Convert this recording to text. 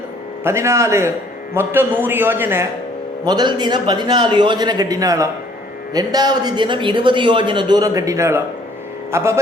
14, மொத்தம் 100 யோஜனை. முதல் தினம் 14 யோஜனை கட்டினாலாம். ரெண்டாவது தினம் 20 யோஜனை தூரம் கட்டினாலாம். அப்பப்போ.